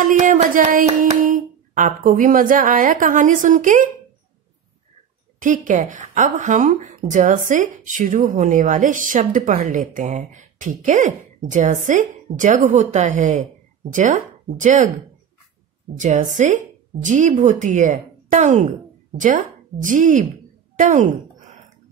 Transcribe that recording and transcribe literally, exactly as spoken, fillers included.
तालियां बजाई। आपको भी मजा आया कहानी सुन के? ठीक है, अब हम ज से शुरू होने वाले शब्द पढ़ लेते हैं। ठीक है, ज से जग होता है, ज जग। ज से जीभ होती है, टंग। ज जीभ, टंग।